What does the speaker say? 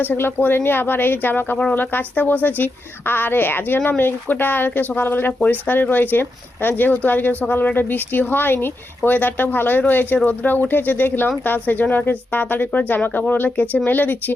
সেগুলো করে নিয়ে আবার এই জামা কাপড়গুলো কাচতে বসেছি। আর আজকে না মেঘটা আর কি সকালবেলাটা পরিষ্কারই রয়েছে, যেহেতু আজকে সকালবেলাটা বৃষ্টি হয়নি, ওয়েদারটা ভালোই রয়েছে, রোদটা উঠেছে দেখলাম, তা সেই জন্য আর কি তাড়াতাড়ি করে জামা কাপড়গুলো কেচে মেলে দিচ্ছি।